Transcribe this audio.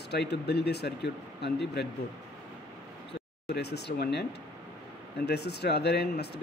Try to build the circuit on the breadboard. So resistor one end and resistor other end must be.